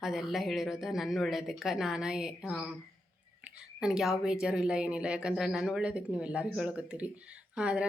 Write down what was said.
ಅದೆಲ್ಲ ಹೇಳಿರೋದು ನನ್ನ ಒಳ್ಳೇದಕ್ಕೆ. ನನಗೆ ಯಾವ ಬೇಜಾರು ಇಲ್ಲ, ಏನಿಲ್ಲ. ಯಾಕಂದ್ರೆ ನನ್ನ ಒಳ್ಳೇದಕ್ಕೆ ನೀವೆಲ್ಲರೂ ಹೇಳಕತ್ತೀರಿ. ಆದ್ರೆ.